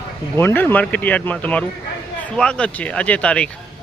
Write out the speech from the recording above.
Gondal market યાર્ડમાં તમારું સ્વાગત છે. આજે તારીખ